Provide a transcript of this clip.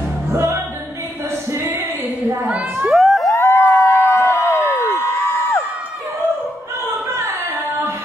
Underneath the city lights. You know about.